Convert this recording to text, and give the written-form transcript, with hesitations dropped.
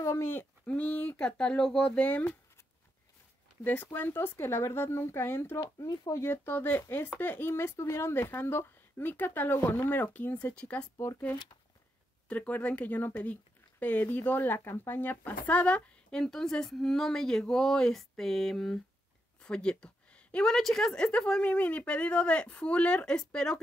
Mi catálogo de descuentos, que la verdad nunca entro, mi folleto de este, y me estuvieron dejando mi catálogo número 15, chicas, porque recuerden que yo no pedí pedido la campaña pasada, entonces no me llegó este folleto. Y bueno, chicas, este fue mi mini pedido de Fuller. Espero que